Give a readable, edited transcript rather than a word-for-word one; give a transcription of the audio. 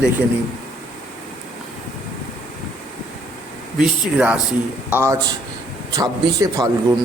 দেখে নিই। বৃশ্চিক রাশি, আজ 26শে ফাল্গুন।